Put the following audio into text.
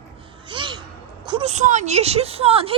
Kuru soğan, yeşil soğan.